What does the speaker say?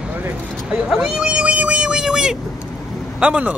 Adiós. Vámonos.